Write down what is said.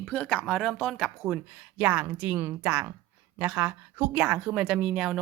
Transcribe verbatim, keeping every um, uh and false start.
เพื่อกลับมาเริ่มต้นกับคุณอย่างจริงจังนะคะ ทุกอย่างคือมันจะมีแนวโน้ม